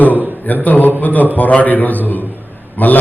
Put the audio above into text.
ఎంతో ఓపికతో పోరాడి ఈరోజు మళ్ళా.